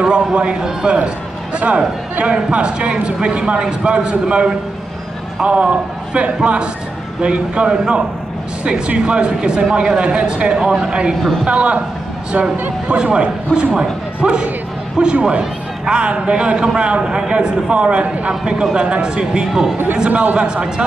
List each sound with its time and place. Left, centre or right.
0.0 s a man's voice: right
9.7 s a man's voice: centre
9.9 s a man's voice: right
12.8 s a man's voice: right
18.4 s a man's voice: centre
20.1 s speech: right
20.3 s a man's voice: right